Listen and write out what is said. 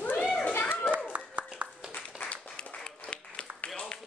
They also